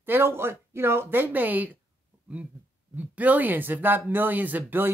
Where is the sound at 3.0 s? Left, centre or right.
Right.